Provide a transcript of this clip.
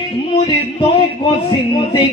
मुर्दों को जिंदगी।